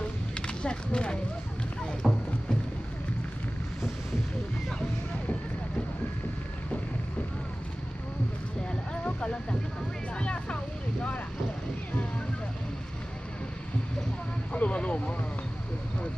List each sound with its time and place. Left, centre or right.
0.3 s a sound: left
2.0 s rowboat: centre
9.0 s music: left
10.1 s vehicle: left
14.5 s vehicle: left